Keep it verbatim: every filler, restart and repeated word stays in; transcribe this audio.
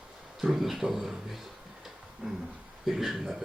Трудно стало робити. Вирішив на.